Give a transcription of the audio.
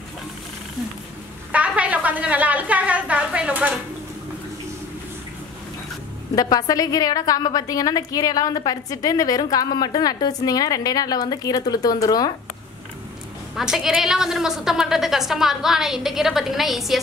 தார்பாயில உட்காந்துங்க, நல்லா அழுக்காகாத தார்பாயில உட்காரு. இந்த பசலை கீரையோட காம்பை பார்த்தீங்கன்னா இந்த கீரையெல்லாம் வந்து பறிச்சுட்டு இந்த வெறும் காம்பை மட்டும் நட்டு வச்சிருந்தீங்கன்னா ரெண்டே நாளில் வந்து கீரை துளுத்து வந்துடும். மற்ற கீரையெல்லாம் வந்து நம்ம சுத்தம் பண்ணுறது கஷ்டமா இருக்கும். ஆனால் இந்த கீரை பார்த்தீங்கன்னா ஈஸியாக.